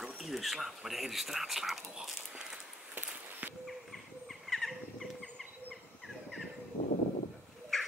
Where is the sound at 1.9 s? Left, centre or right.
Centre.